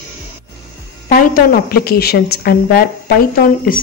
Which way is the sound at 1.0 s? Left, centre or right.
Left.